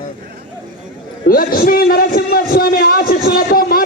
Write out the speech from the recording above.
లక్ష్మీ నరసింహస్వామి ఆశీస్సులతో.